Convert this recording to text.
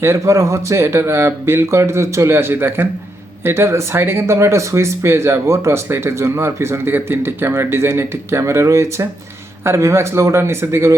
এরপরে হচ্ছে এটার বিল কোয়ালিটিতে চলে আসি। দেখেন এটার সাইডে কিন্তু আমরা একটা সুইচ পেয়ে যাব টর্চ লাইটের জন্য। আর পিছনের দিকে তিনটি ক্যামেরা ডিজাইন একটি ক্যামেরা রয়েছে। আর ভিম্যাক্স লোগোটা নিচের দিকে।